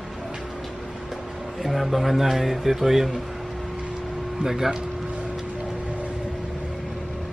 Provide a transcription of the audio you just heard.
Inabangan na ito yung daga.